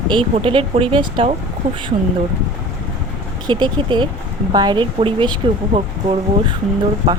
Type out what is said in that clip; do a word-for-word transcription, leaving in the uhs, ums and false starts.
এই হোটেলের পরিবেশটাও খুব সুন্দর। খেতে খেতে বাইরের পরিবেশকে উপভোগ করব, সুন্দর।